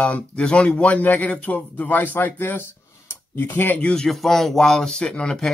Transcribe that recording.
There's only one negative to a device like this. You can't use your phone while it's sitting on the pad.